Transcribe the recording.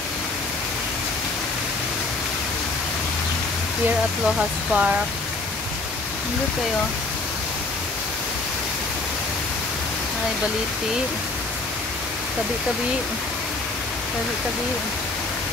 Here at Lohas Park. Hindi kayo. Ay, baliti. Tabi-tabi. Tabi-tabi.